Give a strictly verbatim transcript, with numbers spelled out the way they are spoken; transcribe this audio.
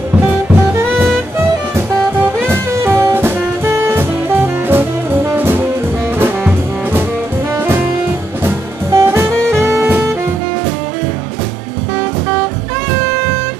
(no speech)